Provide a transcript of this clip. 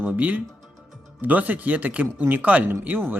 Автомобіль досить є таким унікальним і.